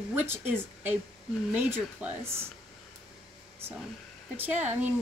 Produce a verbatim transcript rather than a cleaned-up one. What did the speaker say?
Which is a major plus. So, but yeah, I mean,